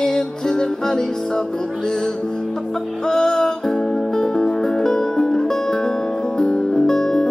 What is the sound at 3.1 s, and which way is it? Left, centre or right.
Music, centre.